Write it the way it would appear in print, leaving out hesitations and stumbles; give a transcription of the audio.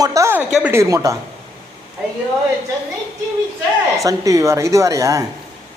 ரிமோட்டா, cable TV ரிமோட்டா? ஐயோ, Chennai TV sir. Sun TV வேறு, இது வேறயா?